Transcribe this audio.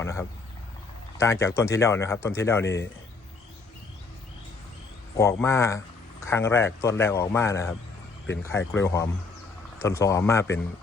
นะครับ ต่างจากต้นที่แล้วนะครับ ต้นที่แล้วนี่ ออกมาครั้งแรกต้นแรกออกมานะครับ เป็นไข่กล้วยหอม ต้นสองออกมาเป็น